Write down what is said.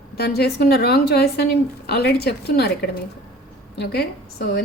తను చేసుకున్న wrong choice అని ఆల్రెడీ చెప్తున్నారు ఇక్కడ మీకు. Okay, so.